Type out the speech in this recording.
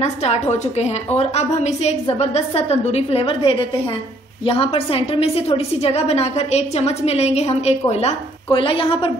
Start हो चुके हैं और अब हम इसे एक जबरदस्त सा तंदूरी फ्लेवर दे देते हैं। यहाँ पर सेंटर में से थोड़ी सी जगह बनाकर एक चम्मच में लेंगे हम एक कोयला। कोयला यहाँ पर।